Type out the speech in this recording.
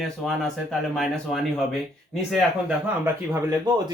One আছে, তাহলে minus ওয়ানই হবে। নিচে এখন দেখো আমরা কিভাবে লিখবো। অতি।